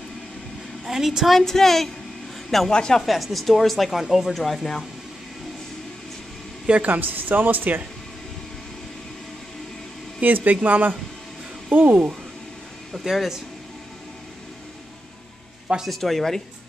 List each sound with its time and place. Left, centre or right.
0.8 s a woman's voice: centre
1.4 s speech: centre
2.7 s speech: left
3.1 s speech: centre
4.3 s speech: centre
6.9 s speech: right
10.2 s speech: right
12.9 s speech: centre
15.9 s speech: centre